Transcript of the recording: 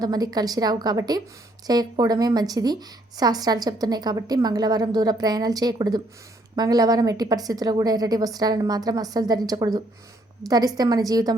కొంతమందికి కలిసి రావు కాబట్టి చేయకపోవడమే మంచిది శాస్త్రాలు చెప్తున్నాయి. కాబట్టి మంగళవారం దూర ప్రయాణాలు చేయకూడదు. మంగళవారం ఎట్టి పరిస్థితుల్లో కూడా ఎర్రటి వస్త్రాలను మాత్రం అస్సలు ధరించకూడదు. ధరిస్తే మన జీవితం.